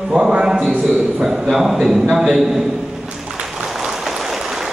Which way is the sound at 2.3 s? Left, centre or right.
Centre.